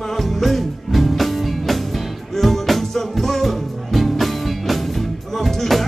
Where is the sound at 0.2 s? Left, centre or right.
Centre.